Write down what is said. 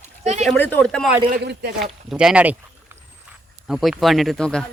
നമ്മൾ തൊടുത്ത മാലിന്യങ്ങളൊക്കെ വൃത്തിയാക്കണം. അവിടെ നമുക്ക് പോയി പണിയെടുത്ത് നോക്കാം.